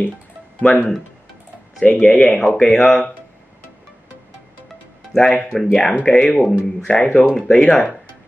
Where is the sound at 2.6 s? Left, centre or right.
Centre.